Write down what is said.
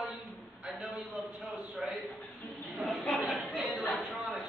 I know you love toast, right? And electronics.